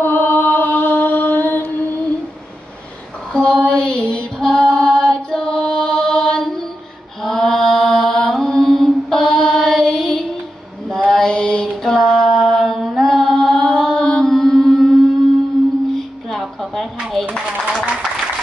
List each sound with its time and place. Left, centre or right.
0.0 s chant: left
3.3 s female singing: centre
7.2 s mantra: centre
16.3 s a sound: centre